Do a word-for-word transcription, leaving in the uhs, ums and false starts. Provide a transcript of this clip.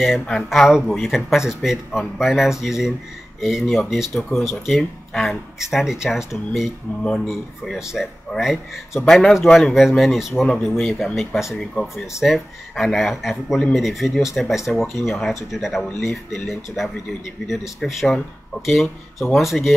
And Algo. You can participate on Binance using any of these tokens, okay, and stand a chance to make money for yourself. All right, so Binance dual investment is one of the way you can make passive income for yourself, and I have equally made a video step by step working your how to do that. I will leave the link to that video in the video description. Okay, so once again.